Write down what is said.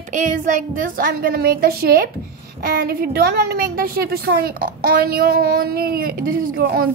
Is like this. I'm gonna make the shape, and if you don't want to make the shape, it's on your own. This is your own.